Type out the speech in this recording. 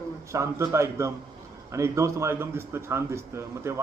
शांतता एकदम आणि एकदमच तुम्हाला एकदम दिसतं, छान दिसतं. मग ते.